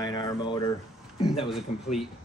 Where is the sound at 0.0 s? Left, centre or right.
Centre.